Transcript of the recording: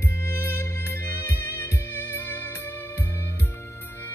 (no speech)